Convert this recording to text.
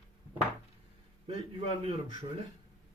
Ve yuvarlıyorum şöyle.